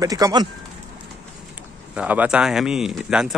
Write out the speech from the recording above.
बेटी कमन। र अब चाहिँ हामी जान्छौँ।